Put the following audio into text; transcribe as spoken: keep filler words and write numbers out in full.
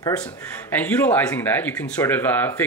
Person. And utilizing that, you can sort of uh, figure